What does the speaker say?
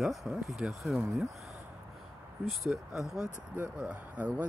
Là, voilà, qui éclaire très bien. Juste à droite de, voilà, à droite.